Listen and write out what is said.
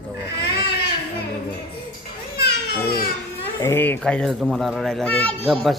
दवाखान्यात आलेलो आहे. ए ए, काय झालं तुम्हाला रडायला रे? गप बस.